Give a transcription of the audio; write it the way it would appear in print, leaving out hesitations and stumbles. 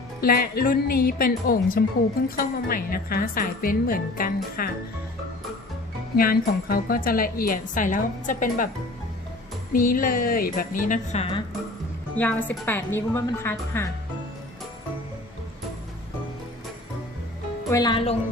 และรุ่นนี้เป็นโอ่งชมพูเพิ่งเข้ามาใหม่นะคะ สายเป็นเหมือนกันค่ะ งานของเขาก็จะละเอียดใส่แล้วจะเป็นแบบ นี้เลยแบบนี้นะคะ ยาว 18 นิ้วไม้บรรทัดค่ะ เวลาลง